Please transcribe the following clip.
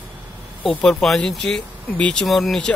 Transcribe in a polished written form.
ऊपर 5 इंची, बीच में और नीचे।